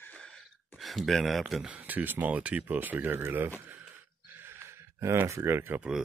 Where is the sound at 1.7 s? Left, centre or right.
Right.